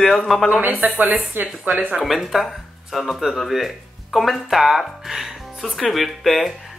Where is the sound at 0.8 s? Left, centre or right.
Right.